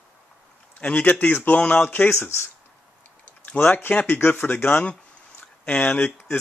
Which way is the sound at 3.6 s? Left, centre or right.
Left.